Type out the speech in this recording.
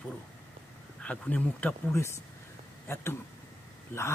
পুরো আগুনে মুখটা পুড়ে একদম লাল।